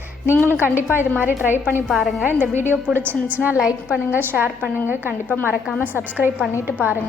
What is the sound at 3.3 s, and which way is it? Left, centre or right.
Speech, right.